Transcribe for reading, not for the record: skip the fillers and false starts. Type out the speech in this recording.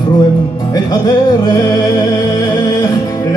רואים את הדרך.